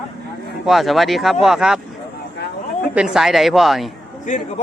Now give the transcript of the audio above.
พ่อสวัสดีครับพ่อครับ มันเป็นสายใดพ่อนี่